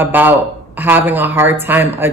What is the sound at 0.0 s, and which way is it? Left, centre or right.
A woman's voice, centre.